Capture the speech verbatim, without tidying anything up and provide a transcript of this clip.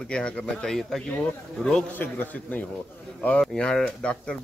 के यहाँ करना चाहिए ताकि वो रोग से ग्रसित नहीं हो। और यहाँ डॉक्टर।